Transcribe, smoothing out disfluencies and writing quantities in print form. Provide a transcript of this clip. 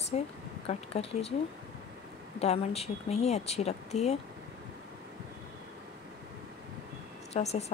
से कट कर लीजिए, डायमंड शेप में ही अच्छी लगती है। इस तरह से।